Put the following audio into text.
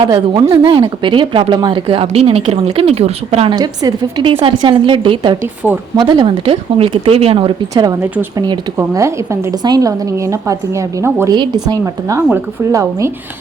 அது ஒன்று தான் எனக்கு பெரிய ப்ராப்ளமாக இருக்குது அப்படின்னு நினைக்கிறவங்களுக்கு இன்றைக்கி ஒரு சூப்பரான டிப்ஸ். இது 50 டேஸ் ஆரி சேலஞ்சில் டே 34. முதல்ல வந்துட்டு உங்களுக்கு தேவையான ஒரு பிக்சரை வந்து சூஸ் பண்ணி எடுத்துக்கோங்க. இப்போ இந்த டிசைனில் வந்து நீங்கள் என்ன பார்த்தீங்க அப்படின்னா ஒரே டிசைன் மட்டும்தான் உங்களுக்கு ஃபுல்லாகவுமே.